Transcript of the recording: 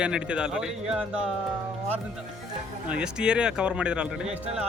ನಡೀತಿದೆ ಆಲ್ರೆಡಿ? ಈಗ ಒಂದು ವಾರದಿಂದ. ಎಷ್ಟು ಏರಿಯಾ ಕವರ್ ಮಾಡಿದ್ರೆ ಆಲ್ರೆಡಿ? ಎಷ್ಟೆಲ್ಲ.